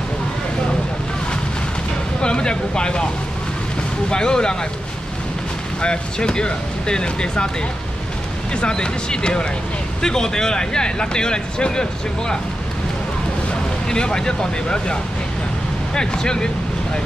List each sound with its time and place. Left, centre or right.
2.2 s speech: left
4.1 s speech: centre
5.8 s speech: left
8.5 s speech: left
13.8 s speech: centre